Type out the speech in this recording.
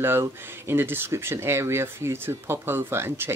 Below in the description area for you to pop over and check.